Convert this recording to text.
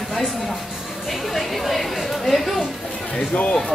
맛있습니다. 애교. 애교.